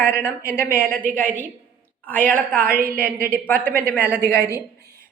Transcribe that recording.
കാരണം എന്റെ മേലധികാരി, അയാളെ താഴെയില്ല എന്റെ ഡിപ്പാർട്ട്മെൻറ്റ് മേലധികാരി.